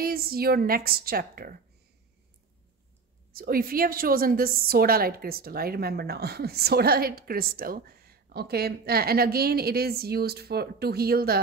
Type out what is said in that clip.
Is your next chapter. So if you have chosen this sodalite crystal, I remember now, sodalite crystal, okay, and again it is used for to heal the